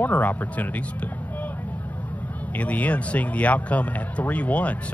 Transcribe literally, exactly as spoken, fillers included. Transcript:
Corner opportunities, but in the end, seeing the outcome at three one. So.